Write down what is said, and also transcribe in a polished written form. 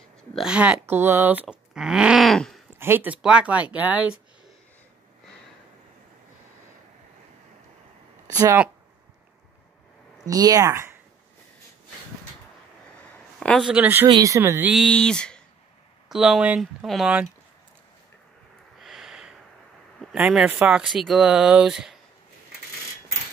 The hat glows. I hate this black light, guys. So, yeah. I'm also going to show you some of these glowing. Hold on. Nightmare Foxy glows.